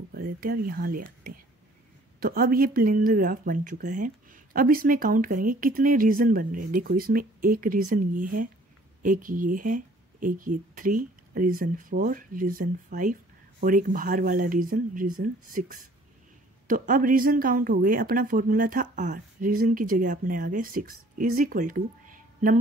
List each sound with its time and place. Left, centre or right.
0.1 s speech: right